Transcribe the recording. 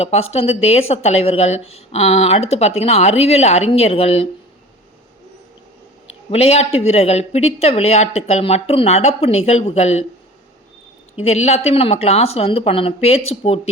First வந்து தேச தலைவர்கள், அடுத்து பார்த்திங்கன்னா அறிவியல் அறிஞர்கள், விளையாட்டு வீரர்கள், பிடித்த விளையாட்டுக்கள் மற்றும் நடப்பு நிகழ்வுகள், இது எல்லாத்தையுமே நம்ம கிளாஸில் வந்து பண்ணணும். பேச்சு போட்டி.